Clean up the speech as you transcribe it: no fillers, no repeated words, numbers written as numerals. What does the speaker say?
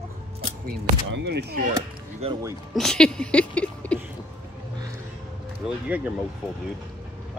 A queenly. I'm gonna share. You gotta wait. Really? You got your mouth full, dude.